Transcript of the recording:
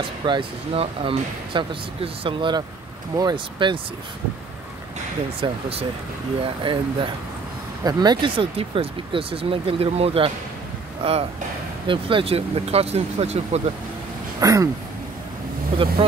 Prices. No, San Francisco is a lot of more expensive than San Jose. Yeah, and it makes a difference because it's making a little more the inflation, the cost inflation for the.